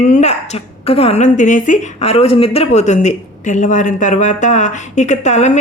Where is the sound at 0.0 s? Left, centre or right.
Left.